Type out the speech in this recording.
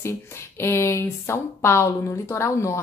em São Paulo, no litoral norte.